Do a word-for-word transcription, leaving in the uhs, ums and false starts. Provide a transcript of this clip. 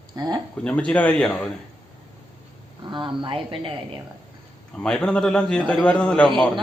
ഏ? കുഞ്ഞമ്മച്ചിയുടെ കാര്യമാണോ പറഞ്ഞത്? ആ, അമ്മായിപ്പന്റെ കാര്യമാണ്. അമ്മായിപ്പൻ എന്നിട്ടെല്ലാം ചെയ്ത് തരുമായിരുന്നല്ലോ അമ്മ പറഞ്ഞു.